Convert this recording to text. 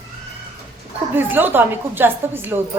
खूप भिजलो होतो आम्ही, खूप जास्त भिजलो होतो.